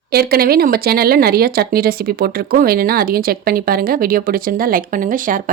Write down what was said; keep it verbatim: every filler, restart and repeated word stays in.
ஏற்கனவே நம்ம சேனலில் நிறைய சட்னி ரெசிபி போட்டிருக்கோம். வேணும்னா அதையும் செக் பண்ணி பாருங்கள். வீடியோ பிடிச்சிருந்தா லைக் பண்ணுங்கள், ஷேர்.